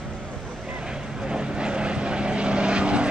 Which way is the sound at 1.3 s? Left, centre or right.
Right.